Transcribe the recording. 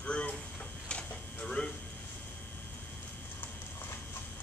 Groove, the root.